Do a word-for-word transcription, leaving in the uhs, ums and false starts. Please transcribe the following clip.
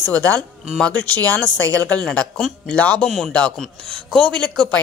பேசுவதால் மகிழ்ச்சியான செயல்கள் நடக்கும், லாபம் உண்டாகும். கோவிலுக்கு.